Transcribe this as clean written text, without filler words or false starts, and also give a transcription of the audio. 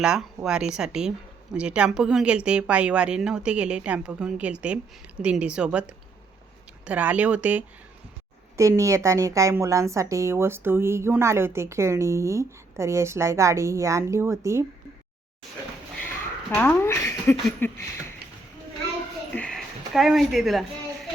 वारीसाठी म्हणजे टेम्पो घेऊन गेलते, पायी वारी नव्हते गेले, टेम्पो घेऊन गेलते दिंडीसोबत. तर आले होते. त्यांनी येताना काय मुलांसाठी वस्तूही घेऊन आले होते, खेळणीही. तर यशला गाडीही आणली होती. हा, काय माहिती आहे तुला?